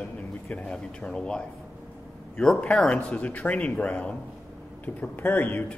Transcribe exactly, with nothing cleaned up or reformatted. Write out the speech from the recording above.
And we can have eternal life. Your parents is a training ground to prepare you to